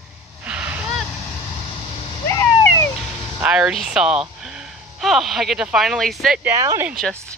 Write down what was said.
Look. I already saw. Oh, I get to finally sit down and just